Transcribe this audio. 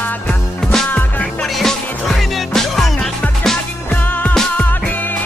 What are you trying to do?